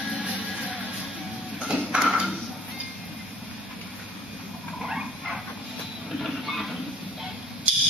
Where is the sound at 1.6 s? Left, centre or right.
Right.